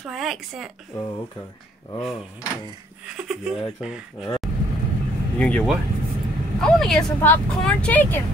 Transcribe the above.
My accent. Oh, okay. Oh, okay. Your accent? All right. You going to get what? I want to get some popcorn chicken.